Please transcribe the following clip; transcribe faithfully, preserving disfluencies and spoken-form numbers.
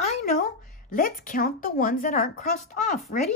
I know. Let's count the ones that aren't crossed off. Ready?